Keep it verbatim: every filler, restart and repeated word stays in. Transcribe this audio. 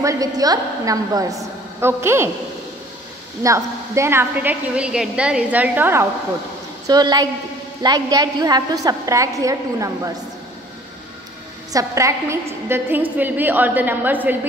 With your numbers. Okay. Now then after that you will get the result or output. So like, like that you have to subtract here two numbers. Subtract means the things will be or the numbers will be.